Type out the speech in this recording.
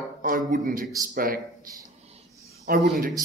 I wouldn't expect.